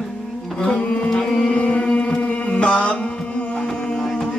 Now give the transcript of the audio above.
Mam.